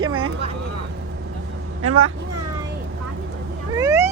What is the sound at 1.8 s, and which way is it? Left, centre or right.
Speech, right.